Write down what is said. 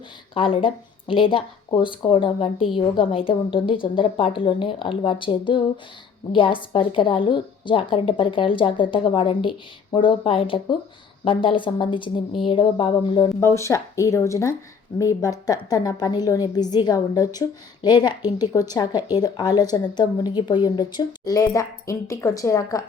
కాలడం లేదా కోసుకోవడం వంటి యోగం అయితే ఉంటుంది. తొందరపాటులోనే అలవాటు చేయొద్దు. గ్యాస్ పరికరాలు, కరెంటు పరికరాలు జాగ్రత్తగా వాడండి. మూడవ పాయింట్లకు బంధాలకు సంబంధించింది. మీ ఏడవ భావంలో బహుశా ఈ రోజున మీ భర్త తన పనిలోనే బిజీగా ఉండొచ్చు, లేదా ఇంటికి వచ్చాక ఏదో ఆలోచనతో మునిగిపోయి ఉండొచ్చు, లేదా ఇంటికి వచ్చాక.